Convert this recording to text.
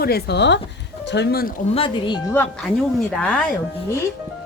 서울에서 젊은 엄마들이 유학 많이 옵니다. 여기.